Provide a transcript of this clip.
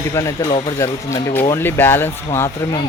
ఇంటి పని అయితే లోపల జరుగుతుందండి. ఓన్లీ బ్యాలెన్స్ మాత్రమే ఉంది.